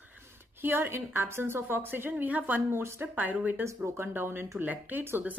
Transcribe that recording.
Here in absence of oxygen, we have one more step. Pyruvate is broken down into lactate. So this